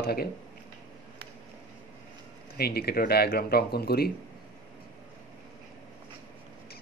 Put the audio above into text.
থাকে। ইন্ডিকেটর ডায়াগ্রামটা অঙ্কন করি।